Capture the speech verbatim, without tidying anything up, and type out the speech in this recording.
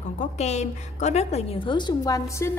Còn có kem, có rất là nhiều thứ xung quanh. Xin.